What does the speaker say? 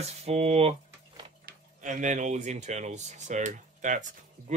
4, and then all his internals. So that's good.